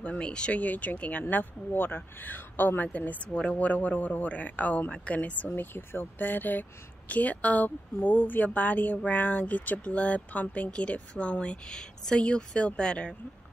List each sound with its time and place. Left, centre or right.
0.0 s a woman's voice: centre